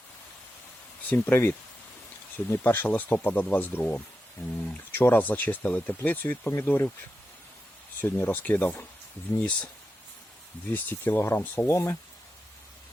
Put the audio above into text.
Всім привіт! Сьогодні 1 листопада 22. Вчора зачистили теплицю від помідорів. Сьогодні розкидав вніс 200 кг соломи.